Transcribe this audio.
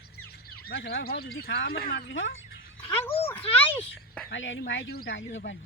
બસ હવે હો સુધી ખાવામાં જ માગજો હો. ખાવું ખાઈશ. ખાલી એની માય જેવું ઢાલ્યું છે ભાઈ.